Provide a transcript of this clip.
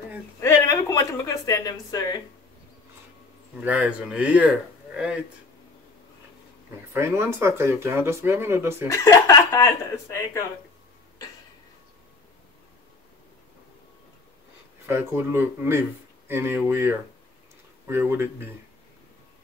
Yeah, let me come out to my question them, sir. Guys, when you hear, right? I find one sucker, you can't just me, I no just you. That's psycho. If I could live anywhere, where would it be?